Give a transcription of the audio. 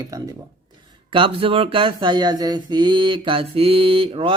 টান দিব। কাফ জবর কা, সাইয়া জের সি, কাসি, র।